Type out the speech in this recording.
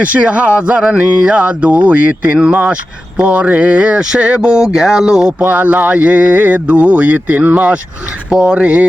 20,000 নিয়া 2-3 মাস পরে সে বউ গেল পালায়ে, 2-3 মাস পরে।